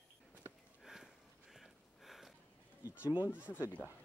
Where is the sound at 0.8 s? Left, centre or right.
Centre.